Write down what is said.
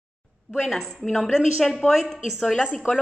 Buenas, mi nombre es Michelle Boyd y soy la psicóloga.